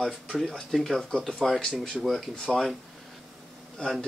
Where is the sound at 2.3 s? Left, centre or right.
Centre.